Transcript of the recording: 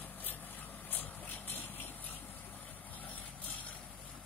(no speech)